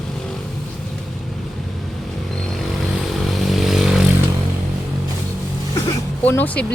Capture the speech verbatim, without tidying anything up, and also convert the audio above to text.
Puno si.